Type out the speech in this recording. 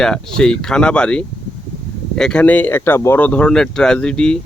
সেই খানাবাড়ি, এখানে একটা বড় ধরনের ট্র্যাজেডি।